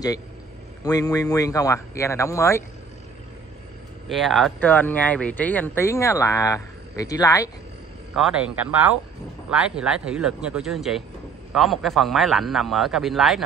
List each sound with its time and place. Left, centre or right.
0.8 s speech: centre
4.1 s speech: centre
8.1 s speech: centre